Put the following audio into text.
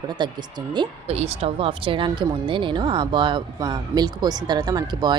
కూడా తగ్గిస్తుంది. ఈ స్టవ్ ఆఫ్ చేయడానికి ముందే నేను మిల్క్ పోసిన తర్వాత మనకి.